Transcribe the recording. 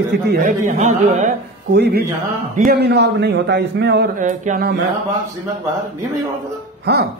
स्थिति है कि यहाँ जो है कोई भी डीएम इन्वॉल्व नहीं होता इसमें। और क्या नाम है, यहाँ बाहर सीमा के बाहर डीएम इन्वॉल्व होता। हाँ।